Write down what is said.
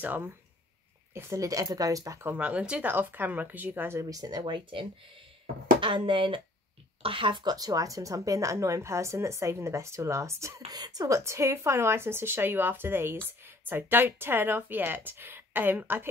On. If the lid ever goes back on, right, I'm going to do that off camera because you guys are going to be sitting there waiting. And then I have got two items. I'm being that annoying person that's saving the best till last. So I've got two final items to show you after these. So don't turn off yet. I picked